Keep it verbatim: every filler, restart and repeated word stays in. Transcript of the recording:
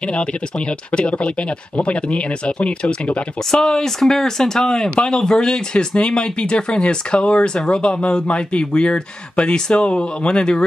In and out, the hip is pointy hips, rotate the upper part leg bend at one point at the knee, and his uh, pointy toes can go back and forth. Size comparison time! Final verdict, his name might be different, his colors and robot mode might be weird, but he's still one of the